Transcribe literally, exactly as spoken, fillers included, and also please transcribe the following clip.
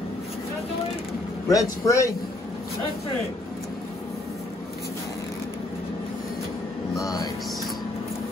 Red spray. Red spray. Nice.